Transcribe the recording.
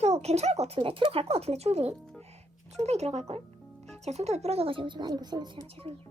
괜찮을 것 같은데? 들어갈 것 같은데 충분히? 충분히 들어갈걸? 제가 손톱이 부러져가지고 좀 많이 못생겼어요. 죄송해요.